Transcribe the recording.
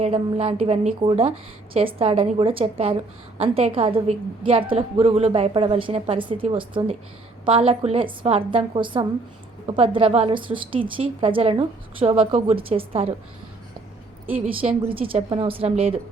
లాంటివన్నీ కూడా చేస్తాడని కూడా చెప్పారు. అంతేకాదు, విద్యార్థులకు గురువులు భయపడవలసిన పరిస్థితి వస్తుంది. పాలకులే స్వార్థం కోసం ఉపద్రవాలు సృష్టించి ప్రజలను క్షోభకు గురి చేస్తారు. ఈ విషయం గురించి చెప్పనవసరం లేదు.